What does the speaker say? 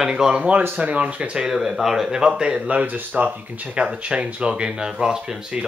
Turning on, and while it's turning on, I'm just going to tell you a little bit about it. They've updated loads of stuff. You can check out the changelog in raspbmc.